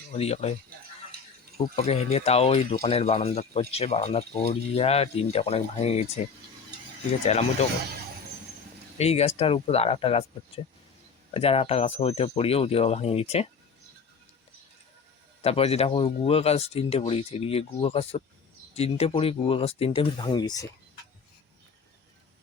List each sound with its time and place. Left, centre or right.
0.1 s speech: left
1.5 s speech: left
7.3 s speech: left
9.0 s speech: left
15.4 s speech: left